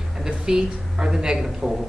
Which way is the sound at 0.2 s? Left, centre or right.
Centre.